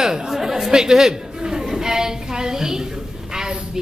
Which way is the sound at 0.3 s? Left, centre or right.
Centre.